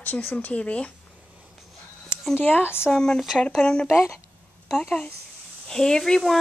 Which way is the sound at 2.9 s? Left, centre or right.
Centre.